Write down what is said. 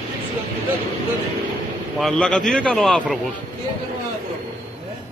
Μαλάκα, τι έκανε ο άνθρωπος. Τι έκανε ο άνθρωπος.